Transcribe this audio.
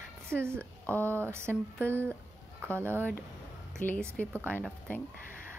This is a simple colored glaze paper kind of thing.